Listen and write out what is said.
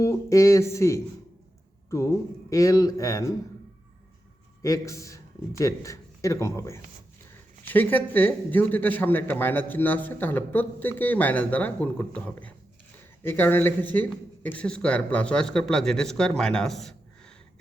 AC two ln x z এরকম হবে। সেই ক্ষেত্রে যেহেতু এটা সামনে একটা মাইনাস চিহ্ন আছে, তাহলে প্রত্যেকেই মাইনাস দ্বারা গুণ করতে হবে। এই কারণে লিখেছি x square plus y square plus z square minus।